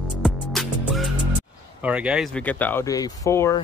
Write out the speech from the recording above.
Alright guys, we got the Audi A4.